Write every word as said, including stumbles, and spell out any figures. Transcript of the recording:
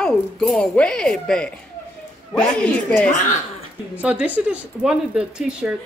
I was going way back. Way back. So this is one of the t-shirts.